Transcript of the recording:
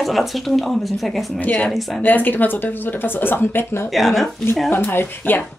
Aber zwischendrin auch ein bisschen vergessen, wenn ich ehrlich sein soll. Ja, es geht immer so, das wird immer so, ist auch ein Bett, ne? Ja, ne? Liegt man halt. Ja.